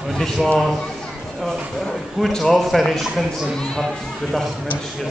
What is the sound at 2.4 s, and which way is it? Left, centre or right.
Speech, centre.